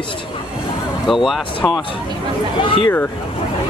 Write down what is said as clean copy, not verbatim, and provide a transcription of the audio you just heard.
The last haunt here.